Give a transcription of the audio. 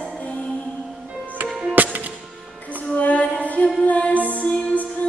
Things. 'Cause what if your blessings come?